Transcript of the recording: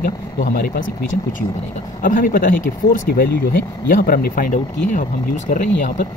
तो हमारे पास इक्वेशन कुछ यूँ बनेगा। अब हमें पता है कि फोर्स की वैल्यू जो है यहाँ पर हमने फाइंड आउट की है, अब हम यूज़ कर रहे हैं यहाँ पर।